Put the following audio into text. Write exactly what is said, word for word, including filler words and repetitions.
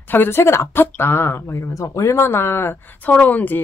자기도 최근에 아팠다 막 이러면서 얼마나 서러운지.